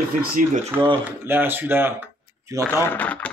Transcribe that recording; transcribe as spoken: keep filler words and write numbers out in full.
Flexible, tu vois, là, celui-là, tu l'entends?